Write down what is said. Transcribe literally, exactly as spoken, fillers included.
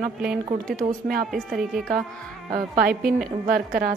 ना प्लेन कुर्ती, तो उसमें आप इस तरीके का पाइपिंग वर्क करा।